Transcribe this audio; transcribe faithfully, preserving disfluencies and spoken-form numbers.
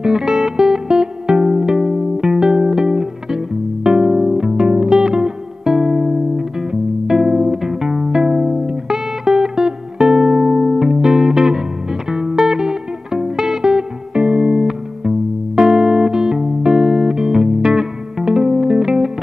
(no speech)